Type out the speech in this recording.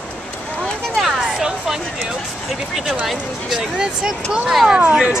Oh, look at that. So fun to do. Like they forget their lines and be like, Oh, that's so cool.